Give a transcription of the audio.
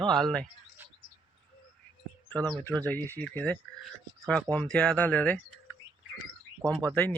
હાલ નહીં. ચલો મિત્રો, જઈએ છીએ ઘરે. થોડા કોમથી આવ્યા હતા લેરે, કોમ પતાવી.